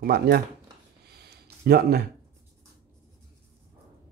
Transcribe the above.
Các bạn nhé. Nhận này.